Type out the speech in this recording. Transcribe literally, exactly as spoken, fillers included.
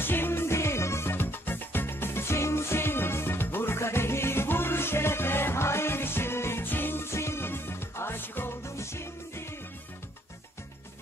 Şimdi. Çin çin, vur kadehi vur şerefe, haydi şimdi çin çin, aşık oldum şimdi.